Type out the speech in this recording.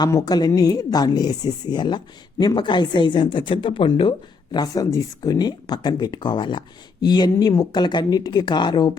ఆ ముక్కలన్నీ దానిలో వేసేసేయాల. నిమ్మకాయ సైజ్ అంత చింతపండు రసం తీసుకొని పక్కన పెట్టుకోవాలా. ఇవన్నీ ముక్కలకన్నిటికీ కారం.